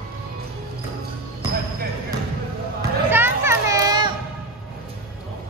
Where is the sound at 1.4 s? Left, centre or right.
Left.